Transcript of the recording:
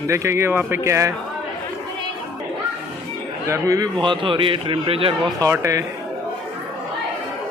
देखेंगे वहाँ पे क्या है। गर्मी भी बहुत हो रही है, टेम्परेचर बहुत हॉट है।